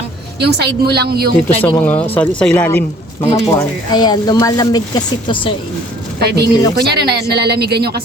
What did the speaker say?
Yung side mo lang yung Dito sa mga sa ilalim ng upuan. Ayan, lumalamig kasi to, sir. Pwedeng, kunyari nalalamigan yung.